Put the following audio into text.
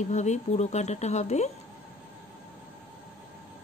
এইভাবেই পুরো কাঁটাটা হবে।